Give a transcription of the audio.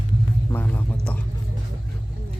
มาเรามาต่อ